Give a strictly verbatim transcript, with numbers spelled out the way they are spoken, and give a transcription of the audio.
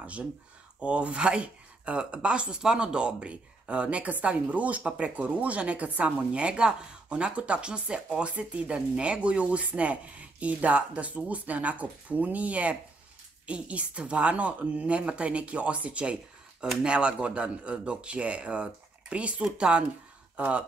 Kažem, ovaj, baš su stvarno dobri. Nekad stavim ruž, pa preko ruža, nekad samo njega. Onako tačno se oseti da neguju usne i da, da su usne onako punije i, i stvarno nema taj neki osjećaj nelagodan dok je prisutan.